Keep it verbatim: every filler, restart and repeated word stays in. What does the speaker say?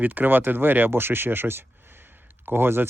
Відкривати двері або ще ще щось. Когось.